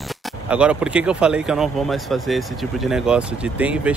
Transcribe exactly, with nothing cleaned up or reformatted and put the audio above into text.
Agora, por que que eu falei que eu não vou mais fazer esse tipo de negócio de ter investimento?